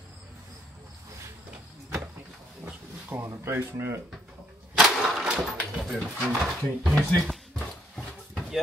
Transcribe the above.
Let's go in the basement. Can you see?